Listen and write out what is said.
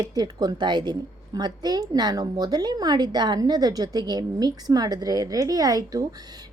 ಎತ್ತಿಟ್ಕೊತಾ ಇದ್ದೀನಿ. ಮತ್ತು ನಾನು ಮೊದಲೇ ಮಾಡಿದ್ದ ಅನ್ನದ ಜೊತೆಗೆ ಮಿಕ್ಸ್ ಮಾಡಿದ್ರೆ ರೆಡಿ ಆಯಿತು.